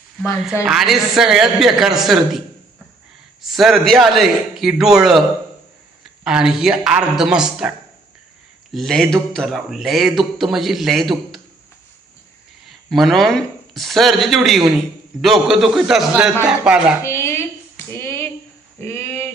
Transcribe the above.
माणसा. आणि सगळ्यात बेकार सर्दी. सर्दी आले की डोळं आणि ही अर्ध मस्तक लय दुखतं राव, लय दुखतं म्हणजे लय दुखतं. म्हणून सर्दी तेवढी येऊन डोकं दुखत असलं, ताप आला. ही ही ही.